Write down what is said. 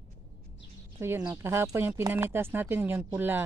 So yun, oh, kahapon yung pinamitas natin, yung pula.